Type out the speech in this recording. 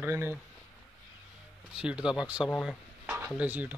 رہے نیں۔ سیٹ دا بکسا بناؤنا، تھلے سیٹ۔